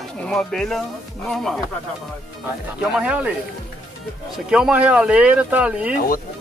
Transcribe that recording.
Uma abelha normal. Aqui é uma realeira. Isso aqui é uma realeira, tá ali.